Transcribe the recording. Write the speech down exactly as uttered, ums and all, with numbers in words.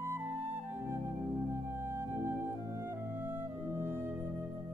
(no speech)